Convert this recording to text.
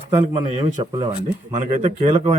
ప్రస్తుతానికి మనం ఏమీ చెప్పలేమండి. మనకైతే కీలకమైన.